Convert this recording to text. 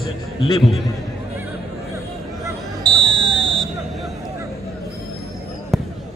Lébu.